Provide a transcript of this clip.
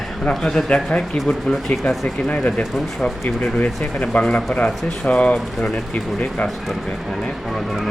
এখন আপনাদের দেখায় কিবোর্ডগুলো ঠিক আছে কিনা। এটা দেখুন, সব কিবোর্ডে রয়েছে, এখানে বাংলা করা আছে, সব ধরনের কিবোর্ডে কাজ করবে, এখানে কোনো ধরনের।